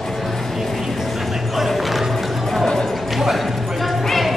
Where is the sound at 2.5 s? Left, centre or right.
Centre.